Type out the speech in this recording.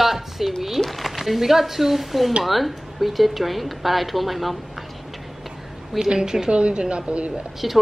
Got Siri, and we got two Fumon. We did drink, but I told my mom I didn't drink. We didn't drink. She totally did not believe it. She